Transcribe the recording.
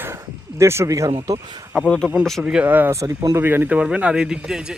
150 বিঘার মতো। আপাতত 1500 বিঘা, সরি 15 বিঘা নিতে পারবেন। আর এই দিক দিয়ে এই যে